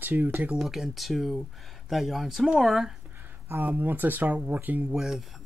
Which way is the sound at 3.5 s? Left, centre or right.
Right.